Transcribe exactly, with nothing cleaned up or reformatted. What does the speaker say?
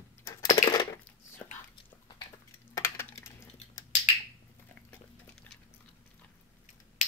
Super.